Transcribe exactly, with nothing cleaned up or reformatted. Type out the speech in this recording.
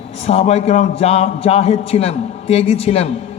সাহাবায়ে কেরাম যা জাহেদ ছিলেন, ত্যাগী ছিলেন।